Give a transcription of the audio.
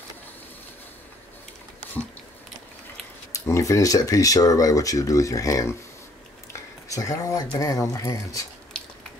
When you finish that piece, show everybody what you'll do with your hand. It's like, I don't like banana on my hands.